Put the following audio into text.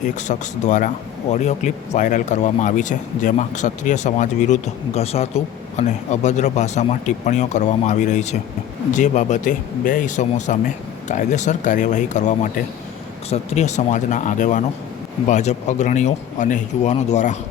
એક શખ્સ દ્વારા audio clip viral કરવામાં આવી છે, જેમાં ક્ષત્રિય સમાજ વિરુદ્ધ ઘસાતું અને અભદ્ર ભાષામાં ટિપ્પણીઓ કરવામાં આવી રહી છે. જે બાબતે બે ઈસમો સામે કાયદેસર કાર્યવાહી કરવા માટે ક્ષત્રિય સમાજના આગેવાનો, ભાજપ અગ્રણીઓ અને યુવાનો દ્વારા.